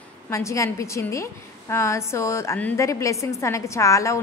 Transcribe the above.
మంచిగా అనిపించింది. సో అందరి బ్లెస్సింగ్స్ తనకి చాలా.